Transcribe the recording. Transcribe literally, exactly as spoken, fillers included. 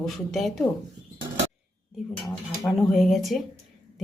ওষুধ দেয় তো। দেখুন আমার ভাপানো হয়ে গেছে।